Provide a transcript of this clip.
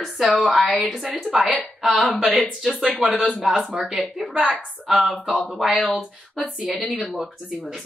So I decided to buy it, but it's just like one of those mass market paperbacks of Call of the Wild. Let's see, I didn't even look to see when this